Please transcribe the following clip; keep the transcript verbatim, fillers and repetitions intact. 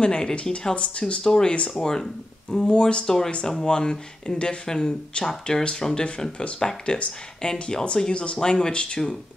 He tells two stories or more stories than one in different chapters from different perspectives. And he also uses language to